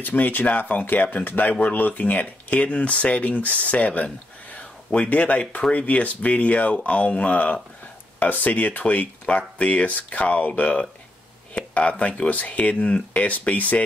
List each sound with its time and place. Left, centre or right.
0.0 s speech: left